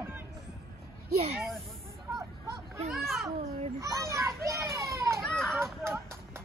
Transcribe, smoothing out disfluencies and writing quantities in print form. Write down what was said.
Yes! Yellow scored.